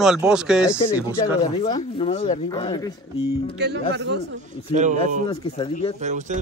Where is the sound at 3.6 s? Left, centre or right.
Right.